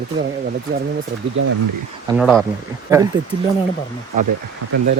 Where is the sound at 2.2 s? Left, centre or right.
Centre.